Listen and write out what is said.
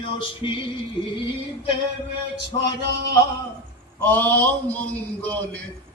দেবে ছড়া অমঙ্গলে।